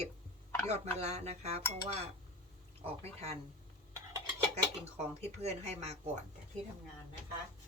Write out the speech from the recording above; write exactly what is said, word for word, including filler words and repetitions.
ยอดมะระนะคะ เพราะว่า ออกไม่ทัน ก็กินของที่เพื่อนให้มาก่อนจากที่ทำงานนะคะ